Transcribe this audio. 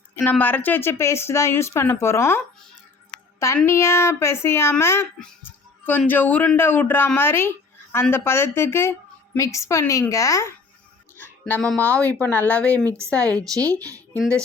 நம்ம அரைச்சி வச்ச பேஸ்ட்டு தான் யூஸ் பண்ண போகிறோம். தண்ணியாக பிசையாமல் கொஞ்சம் உருண்டை விட்ற மாதிரி அந்த பதத்துக்கு மிக்ஸ் பண்ணிங்க. நம்ம மாவு இப்போ நல்லாவே மிக்ஸ் ஆயிடுச்சு. இந்த.